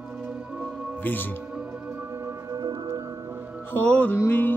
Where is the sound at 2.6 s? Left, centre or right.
Right.